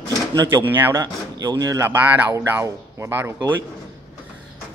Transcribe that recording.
nó trùng nhau đó, ví dụ như là ba đầu đầu và ba đầu cuối.